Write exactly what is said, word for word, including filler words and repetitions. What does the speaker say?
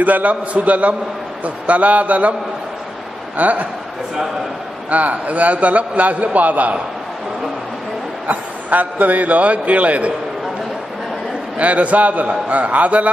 விதலம், சுதலம், தலாதலம், ஆ தலம், லாஸ்ட்ல பாதாளம். அத்தனை லோகம் கீழே இருக்கு. ரசாதலம், ஆதலம்.